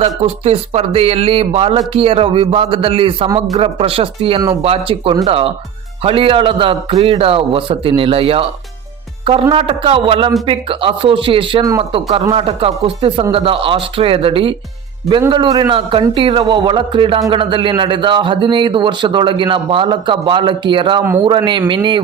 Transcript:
ಕುಸ್ತಿ ಸ್ಪರ್ಧೆಯಲ್ಲಿ ಬಾಲಕಿಯರ ವಿಭಾಗದಲ್ಲಿ ಸಮಗ್ರ ಪ್ರಶಸ್ತಿಯನ್ನು ಬಾಚಿಕೊಂಡ ಹಳಿಯಾಳದ ಕ್ರೀಡಾ ವಸತಿ ನಿಲಯ. ಕರ್ನಾಟಕ ಒಲಿಂಪಿಕ್ ಅಸೋಸಿಯೇಷನ್ ಮತ್ತು ಕರ್ನಾಟಕ ಕುಸ್ತಿ ಸಂಘದ ಆಶ್ರಯದಡಿ ಬೆಂಗಳೂರಿನ ಕಂಠೀರವ ಒಳ ಕ್ರೀಡಾಂಗಣದಲ್ಲಿ ನಡೆದ 15 ವರ್ಷದೊಳಗಿನ ಬಾಲಕ ಬಾಲಕಿಯರ ಮೂರನೇ ಮಿನಿ.